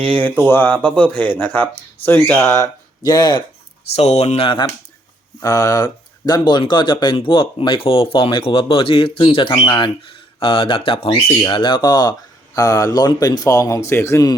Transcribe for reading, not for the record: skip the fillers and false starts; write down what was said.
มีตัว bubble plate นะครับ ซึ่งจะแยกโซนนะครับ ด้านบนก็จะเป็นพวกไมโครฟอง micro bubble ที่ซึ่งจะทำงาน ดักจับของเสียแล้วก็ ล้นเป็นฟองของเสียขึ้น